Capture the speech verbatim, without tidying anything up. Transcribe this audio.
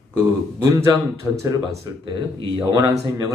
그 문장 전체를 봤을 때 이 영원한 생명을